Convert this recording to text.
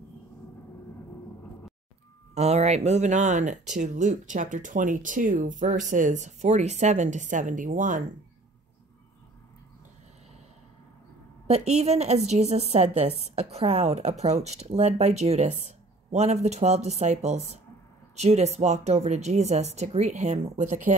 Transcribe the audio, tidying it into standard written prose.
All right, moving on to Luke chapter 22, verses 47 to 71. But even as Jesus said this, a crowd approached, led by Judas, one of the 12 disciples. Judas walked over to Jesus to greet him with a kiss.